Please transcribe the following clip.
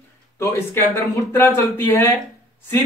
तो इसके अंदर मुद्रा चलती है।